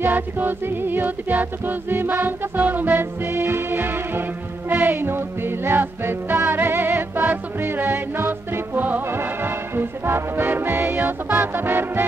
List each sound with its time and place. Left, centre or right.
0.0 s music: right